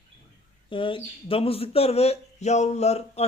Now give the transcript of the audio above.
Damızlıklar ve yavrular.